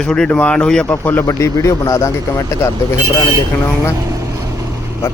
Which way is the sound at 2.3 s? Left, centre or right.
Left.